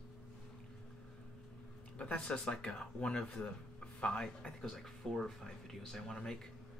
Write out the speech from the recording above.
But that's just like one of the five, I think it was like 4 or 5 videos I want to make.